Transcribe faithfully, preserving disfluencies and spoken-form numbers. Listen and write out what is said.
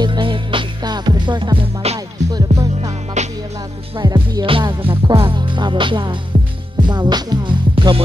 My head to the sky for the first time in my life. For the first time I realized what's right. I realized and I cry. My reply, my reply. Come.